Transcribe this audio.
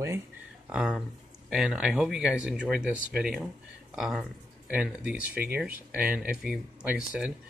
And I hope you guys enjoyed this video and these figures. And if you, like I said,